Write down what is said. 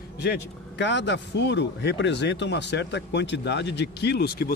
Gente, cada furo representa uma certa quantidade de quilos que você